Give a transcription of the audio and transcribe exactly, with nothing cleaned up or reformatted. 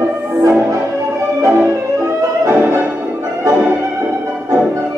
(no speech)